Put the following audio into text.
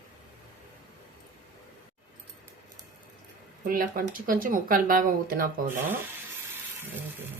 ஃபுல்லாக கொஞ்சம் கொஞ்சம் முக்கால் பாகம் ஊற்றினா போதும்.